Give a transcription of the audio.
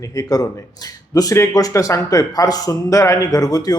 हे करू नये. दुसरी एक गोष्ट सांगतोय, फार सुंदर आणि घरगुती.